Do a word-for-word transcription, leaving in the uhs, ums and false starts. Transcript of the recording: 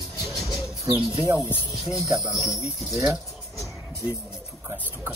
From there, we spent about a week there. Then they took us to.